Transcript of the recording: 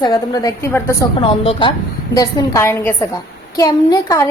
তোমরা দেখতেই পারতেছো এখন অন্ধকার, that's mean current গেছে গা। কেমনে কারেন্ট।